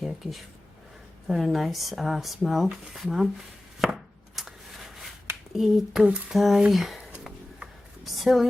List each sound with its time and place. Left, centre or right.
0.0 s speech: centre
3.8 s chopping: centre
5.5 s speech: centre
8.0 s speech: centre